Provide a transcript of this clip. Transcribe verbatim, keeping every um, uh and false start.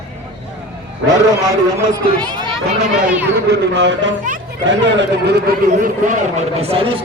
வர்ற மாடு M S Ponnamaravathi, Pudukkottai மாவட்டம் கல்யாணத்தை புதுக்கோட்டை ஊர் கோனார் மாடு. சதீஷ்.